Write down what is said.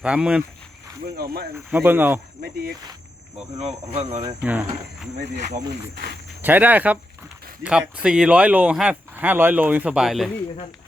30,000 เบิ่งเอามา มาเบิ่งเอา ไม่ตีเอ็ก บอกขึ้นว่าเอาเพิ่งเอาเลย อ่า ไม่ดี20,000ดิ ใช้ได้ครับ ขับ 400 โล500 โลนี่สบายเลย นี่ท่าน